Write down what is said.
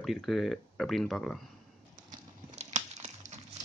எப்படி இருக்குது அப்படின்னு பார்க்கலாம்.